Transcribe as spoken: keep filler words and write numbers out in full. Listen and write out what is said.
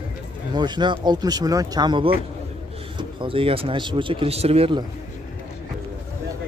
Mashina oltmish million kami bor. Hozir egasini aytishi bo'yicha kelishtirib beriladi.